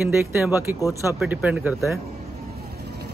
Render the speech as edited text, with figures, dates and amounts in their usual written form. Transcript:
देखते हैं, बाकी कोच साहब पे डिपेंड करता है।